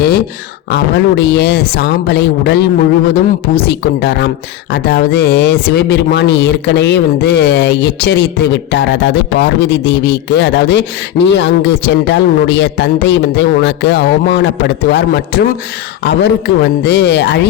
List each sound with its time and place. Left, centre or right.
0.7 s a woman's voice: left